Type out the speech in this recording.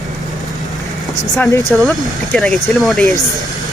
Şimdi sandviç alalım, dükkana geçelim, orada yeriz.